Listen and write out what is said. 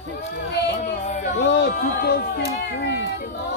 Oh, too close to the tree.